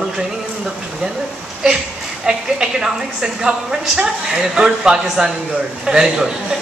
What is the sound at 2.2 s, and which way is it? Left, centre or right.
A man's voice, centre.